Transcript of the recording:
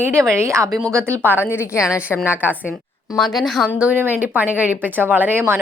Media വഴി അഭിമുഖത്തിൽ പറഞ്ഞിരിക്കുകയാണ് ഷംന കാസിം. മകൻ ഹംദുവിന് വേണ്ടി പണി കഴിപ്പിച്ച വളരെ